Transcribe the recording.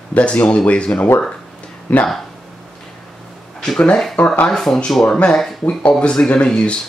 That's the only way it's gonna work. Now, to connect our iPhone to our Mac, we obviously gonna use